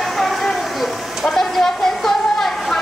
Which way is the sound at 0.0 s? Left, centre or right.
Centre.